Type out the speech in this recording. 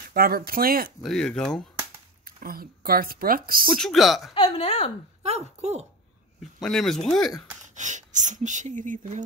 Robert Plant. There you go. Garth Brooks. What you got? Eminem. Oh, cool. My name is what? Slim Shady, the real.